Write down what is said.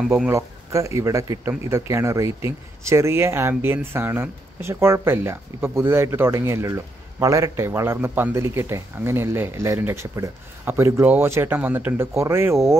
സംഭവങ്ങളൊക്കെ ഇവിടെ കിട്ടും. ഇതൊക്കെയാണ് റേറ്റിംഗ്. ചെറിയ ആംബിയൻസ് ആണ്, പക്ഷെ കുഴപ്പമില്ല. ഇപ്പോൾ പുതിയതായിട്ട് തുടങ്ങിയല്ലേ ഉള്ളൂ. വളരട്ടെ, വളർന്ന് പന്തലിക്കട്ടെ, അങ്ങനെയല്ലേ എല്ലാവരും രക്ഷപ്പെടുക. അപ്പോൾ ഒരു ഗ്ലോവോ ചേട്ടൻ വന്നിട്ടുണ്ട്. കുറേ.